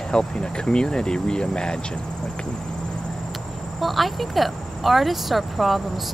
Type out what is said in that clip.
Helping a community reimagine? Well, I think that artists are problem